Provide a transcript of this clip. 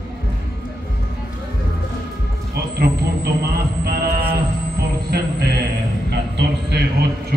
Otro punto más para Sport Center, 14-8.